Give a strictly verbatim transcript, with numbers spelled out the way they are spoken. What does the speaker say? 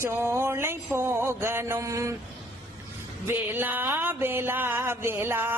சோலை போகணும். வேலா வேலா வேலா.